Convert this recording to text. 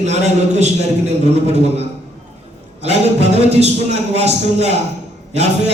నారా లోకేష్ గారికి నేను రుణపడి ఉన్నాను. అలాగే పదవి తీసుకున్నాక వాస్తవంగా 50.